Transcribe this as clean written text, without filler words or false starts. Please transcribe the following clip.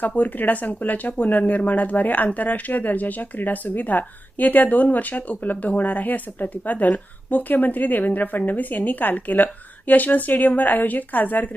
मलकापूर क्रीडा संकुलाच्या पुनर्निर्माणाद्वारे आंतरराष्ट्रीय दर्जाच्या क्रीडा सुविधा येत्या 2 वर्षात उपलब्ध होणार आहे, असं प्रतिपादन मुख्यमंत्री देवेंद्र फडणवीस यांनी काल केलं. यशवंत स्टेडियमवर आयोजित खासदार.